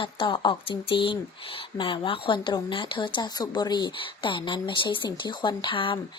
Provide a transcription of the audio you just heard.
ตัดต่อออกจริงๆ แม้ว่าคนตรงหน้าเธอจะสูบบุหรี่ แต่นั่นไม่ใช่สิ่งที่ควรทำ